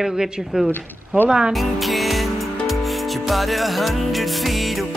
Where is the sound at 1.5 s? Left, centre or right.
Centre.